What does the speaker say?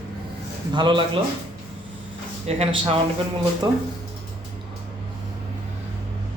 ভালো লাগলো। এখানে শাওয়ার নেবেন মূলত।